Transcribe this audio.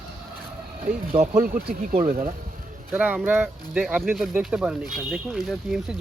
এই দখল করছে, কি করবে তারা? তারা আপনি তো দেখতে পারেন এখানে দেখুন, এটা টিএমসি।